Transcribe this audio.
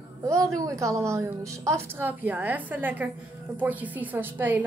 Wat doe ik allemaal, jongens? Aftrap, ja, even lekker een potje FIFA spelen.